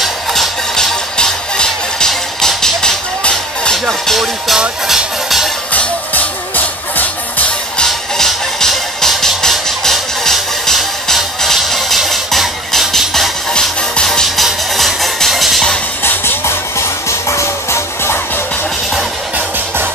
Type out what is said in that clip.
You got 40 socks.